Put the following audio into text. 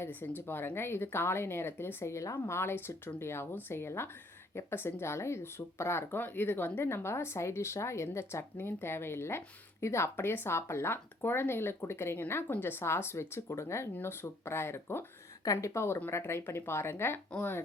இது செஞ்சு பாருங்கள். இது காலை நேரத்துலையும் செய்யலாம், மாலை சிற்றுண்டியாகவும் செய்யலாம். எப்போ செஞ்சாலும் இது சூப்பராக இருக்கும். இதுக்கு வந்து நம்ம சைடிஷ்ஷாக எந்த சட்னியும் தேவையில்லை. இது அப்படியே சாப்பிட்லாம். குழந்தைங்களுக்கு கொடுக்குறீங்கன்னா கொஞ்சம் சாஸ் வச்சு கொடுங்க, இன்னும் சூப்பராக இருக்கும். கண்டிப்பாக ஒரு முறை ட்ரை பண்ணி பாருங்கள்.